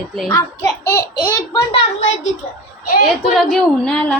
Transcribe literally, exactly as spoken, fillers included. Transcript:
घेतले. अख्ख्या ए- एक पण टाकलंय तिथं. ए, तुला घेऊन नाही आला.